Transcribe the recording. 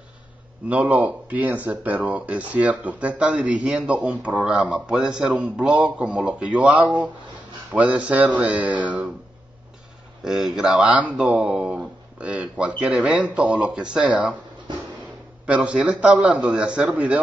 No lo piense, pero es cierto. Usted está dirigiendo un programa. Puede ser un blog como lo que yo hago. Puede ser grabando cualquier evento o lo que sea. Pero si él está hablando de hacer videos